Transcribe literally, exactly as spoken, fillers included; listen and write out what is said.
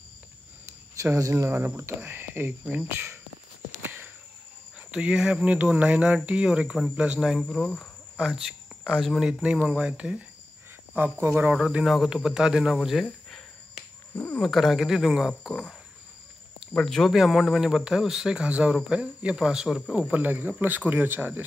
Charging लगाना पड़ता है, एक मिनट। तो ये है अपने दो nine R T और एक one plus nine pro. आज आज मैंने इतने ही मंगवाए थे। आपको अगर ऑर्डर देना होगा तो बता देना मुझे, मैं करा के दे दूँगा आपको। बट जो भी अमाउंट मैंने बताया उससे एक हज़ार रुपये या पाँच सौ रुपये ऊपर लगेगा, plus courier charges.